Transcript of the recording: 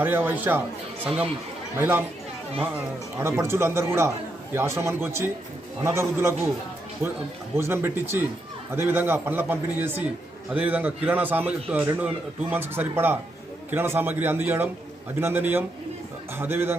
ఆర్య వైశ్య సంఘం మహిళా ఆడపడుచులు అందరూ కూడా ఈ ఆశ్రమానికి వచ్చి అనాథ వృద్ధులకు భోజనం పెట్టించి, అదేవిధంగా పండ్ల పంపిణీ చేసి, అదేవిధంగా కిరాణా సామాగ్రి 2 మంత్స్కి సరిపడా కిరాణా సామాగ్రి అందజేయడం అభినందనీయం. అదేవిధంగా.